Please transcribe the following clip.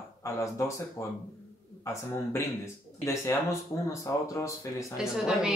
A las 12 pues hacemos un brindis. Deseamos unos a otros feliz año nuevo. Eso También.